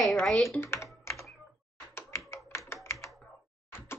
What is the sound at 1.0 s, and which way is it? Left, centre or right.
Computer keyboard, left.